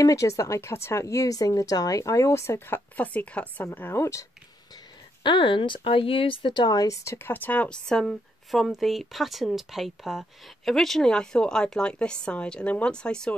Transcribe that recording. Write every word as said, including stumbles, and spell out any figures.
Images that I cut out using the die, I also cut fussy cut some out, and I used the dies to cut out some from the patterned paper. Originally I thought I'd like this side, and then once I saw